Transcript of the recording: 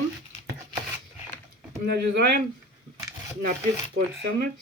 Нарізаємо напівкольцями.